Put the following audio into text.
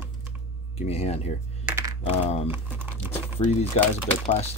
Give me a hand here. Let's free these guys of their plastic.